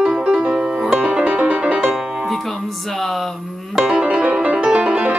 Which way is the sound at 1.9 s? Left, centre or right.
Centre.